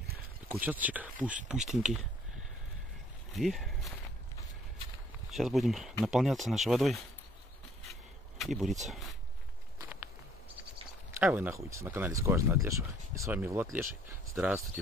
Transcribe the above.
Такой участочек пустенький. И сейчас будем наполняться нашей водой и буриться. А вы находитесь на канале Скважина от Лешего. И с вами Влад Леший. Здравствуйте.